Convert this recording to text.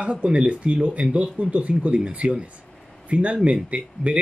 Con el estilo en 2.5 dimensiones. Finalmente, veremos.